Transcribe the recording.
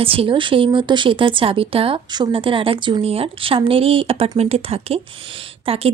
ছিল, সেই মতো সে তার চাবিটা সোমনাথের আর এক জুনিয়র সামনেরই অ্যাপার্টমেন্টে থাকে, তাকে।